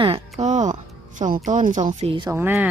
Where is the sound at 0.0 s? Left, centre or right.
Centre.